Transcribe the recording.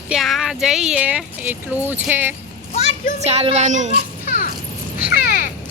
ત્યાં જઈએ એટલું છે ચાલવાનું.